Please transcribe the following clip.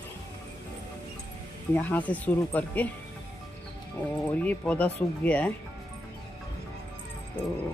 यहाँ से शुरू करके, और ये पौधा सूख गया है तो।